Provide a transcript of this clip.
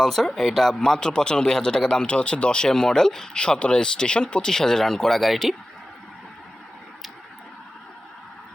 Pulsar, এটা মাত্র 95,000 টাকা দাম হচ্ছে, 10-এর model, 17 registration, 25,000 run করা গাড়িটি।